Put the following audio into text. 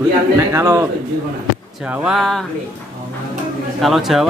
Nek kalau Jawa.